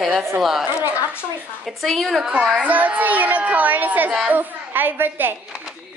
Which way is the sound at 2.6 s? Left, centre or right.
Right.